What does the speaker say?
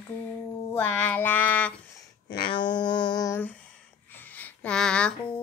Wala naum. Lahu.